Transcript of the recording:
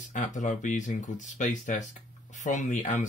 App that I'll be using called Spacedesk from the Amazon.